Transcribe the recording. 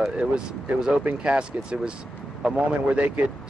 It was open caskets. It was a moment where they could